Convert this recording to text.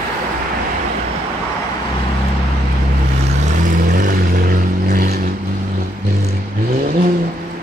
(no speech)